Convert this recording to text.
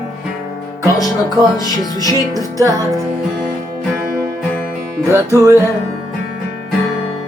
Кожен акорд, що звучить не в такт, дратує.